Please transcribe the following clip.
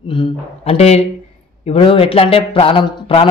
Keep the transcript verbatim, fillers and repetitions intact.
అంటే ఇప్పుడు ఎట్లా అంటే ప్రాణం ప్రాణం.